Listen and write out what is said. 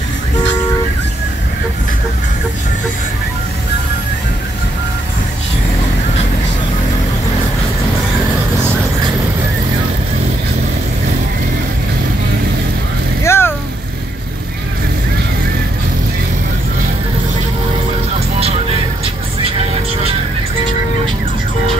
Yo.